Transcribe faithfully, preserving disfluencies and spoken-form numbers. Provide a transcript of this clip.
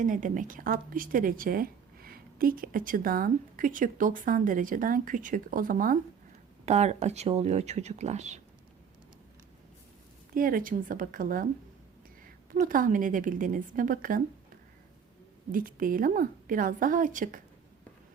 Ne demek? altmış derece dik açıdan küçük, doksan dereceden küçük. O zaman dar açı oluyor çocuklar. Diğer açımıza bakalım. Bunu tahmin edebildiniz mi? Bakın. Dik değil ama biraz daha açık.